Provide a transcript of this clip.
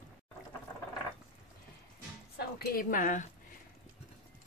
Sau khi mà